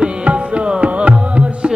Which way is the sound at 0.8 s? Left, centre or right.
Right.